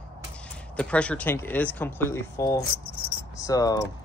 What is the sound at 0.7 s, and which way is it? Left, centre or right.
Speech, centre.